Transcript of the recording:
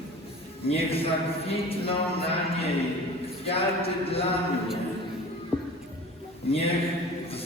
Niech zakwitną na niej kwiaty dla mnie. Niech w